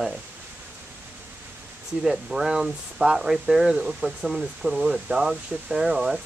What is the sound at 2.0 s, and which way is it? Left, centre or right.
Speech, centre.